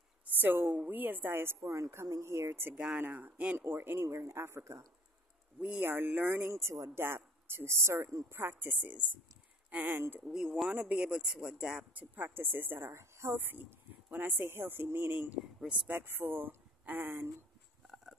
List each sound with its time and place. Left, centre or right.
0.3 s a woman's voice: right
2.7 s speech: centre
3.0 s speech: right
3.5 s speech: right
5.6 s speech: centre
5.9 s speech: right
10.2 s speech: centre
10.7 s speech: centre
11.9 s speech: right
12.9 s a woman's voice: right
13.4 s speech: right